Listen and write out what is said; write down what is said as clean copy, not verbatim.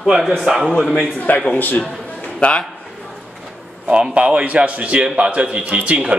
不然就傻乎乎那么一直带公式。来，我们把握一下时间，把这几题尽可能。